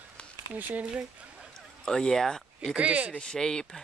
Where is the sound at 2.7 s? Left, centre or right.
Right.